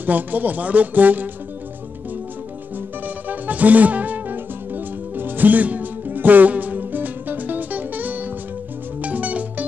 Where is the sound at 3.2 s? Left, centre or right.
Right.